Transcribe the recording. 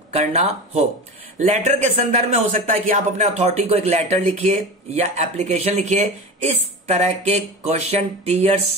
करना हो। लेटर के संदर्भ में हो सकता है कि आप अपने अथॉरिटी को एक लेटर लिखिए या एप्लीकेशन लिखिए। इस तरह के क्वेश्चन टीयर।